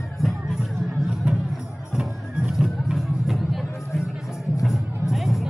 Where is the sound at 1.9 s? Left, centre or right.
Centre.